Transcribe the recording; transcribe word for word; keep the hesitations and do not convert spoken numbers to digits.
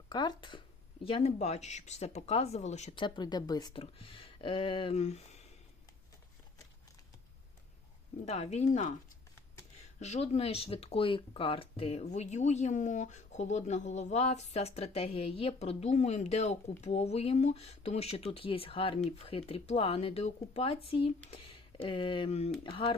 Карт я не бачу, щоб це показувало, що це пройде швидко. Ем... Да, війна. Жодної швидкої карти. Воюємо, холодна голова, вся стратегія є, продумуємо, деокуповуємо, тому що тут є гарні хитрі плани деокупації. Ем, гарно.